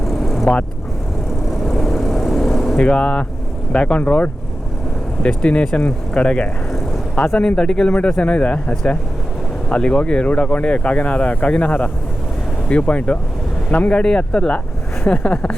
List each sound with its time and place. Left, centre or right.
0.0 s vehicle: centre
1.5 s vehicle: centre
2.7 s speech: left
8.1 s speech: left
14.0 s speech: centre